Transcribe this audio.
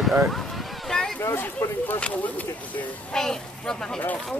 All right. No, she's putting personal lubricant in there. Hey, rub my hair.